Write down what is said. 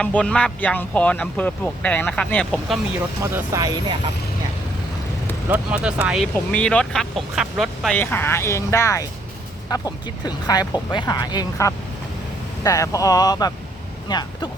ตำบลมาบยางพรอำเภอปลวกแดงนะครับ เนี่ยผมก็มีรถมอเตอร์ไซค์เนี่ยครับเนี่ย รถมอเตอร์ไซค์ผมมีรถครับ ผมขับรถไปหาเองได้ ถ้าผมคิดถึงใครผมไปหาเองครับ แต่พอแบบเนี่ยทุก